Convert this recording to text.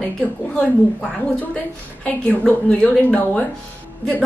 Đấy kiểu cũng hơi mù quáng một chút đấy, hay kiểu đội người yêu lên đầu ấy. Việc.